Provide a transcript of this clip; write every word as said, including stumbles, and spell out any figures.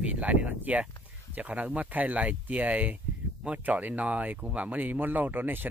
Vì lại đi nó chia chỉ khả năng mất thay lại chia mất trọ đi nói cũng mà mất đi mất lâu đó này.